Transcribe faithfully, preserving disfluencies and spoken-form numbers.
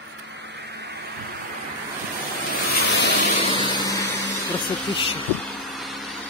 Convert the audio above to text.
Красотища.